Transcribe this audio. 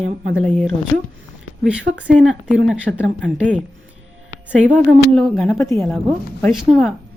మొదలయ్యే రోజు. విశ్వక్సేన తిరునక్షత్రం అంటే శైవాగమంలో గణపతి ఎలాగో వైష్ణవ